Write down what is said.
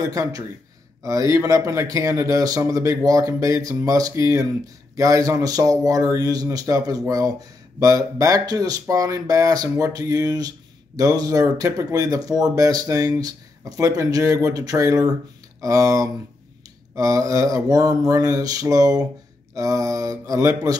The country. Even up into Canada, some of the big walking baits and muskie and guys on the saltwater are using the stuff as well. But back to the spawning bass and what to use. Those are typically the four best things. A flipping jig with the trailer, a worm running it slow, a lipless.